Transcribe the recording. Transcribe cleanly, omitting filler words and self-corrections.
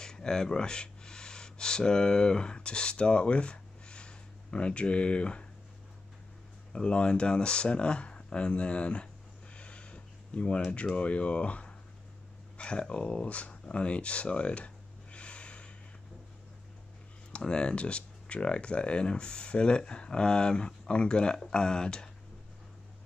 airbrush. So to start with, I'm going to draw a line down the center, and then you want to draw your petals on each side, and then just drag that in and fill it. I'm going to add